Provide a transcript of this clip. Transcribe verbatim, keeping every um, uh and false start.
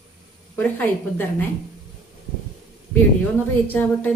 ഒരു ഹൈപ്പും തരണേ. വീഡിയോ ഒന്ന് റീച്ച് ആവട്ടെ.